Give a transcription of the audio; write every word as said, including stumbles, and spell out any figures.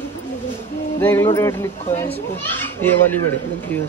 देख लो रेट लिखा है इस पे, ये वाली बढ़िया लग रही है।